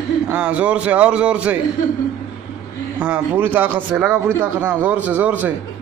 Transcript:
हाँ जोर से और जोर से, हाँ पूरी ताकत से लगा, पूरी ताकत, हाँ जोर से जोर से।